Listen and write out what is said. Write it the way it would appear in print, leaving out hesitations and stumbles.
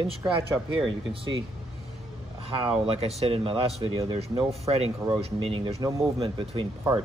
Scratch up here, you can see how, like I said in my last video, there's no fretting corrosion, meaning there's no movement between parts.